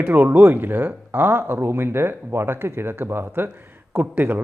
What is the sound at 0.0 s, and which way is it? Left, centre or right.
Speech, right.